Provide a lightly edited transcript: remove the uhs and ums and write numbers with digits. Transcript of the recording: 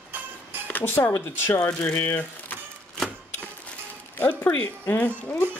We'll start with the charger here. That's pretty.